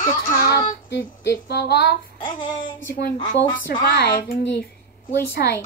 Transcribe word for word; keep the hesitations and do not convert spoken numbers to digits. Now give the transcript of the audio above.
The top did, did fall off. Is going to both survive in the waist height.